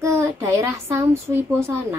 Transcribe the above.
Ke daerah Samsui sana.